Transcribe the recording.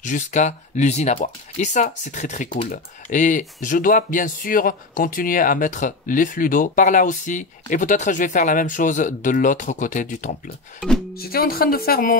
Jusqu'à l'usine à bois. Et ça, c'est très très cool. Et je dois bien sûr continuer à mettre les flux d'eau par là aussi. Et peut-être je vais faire la même chose de l'autre côté du temple. J'étais en train de faire mon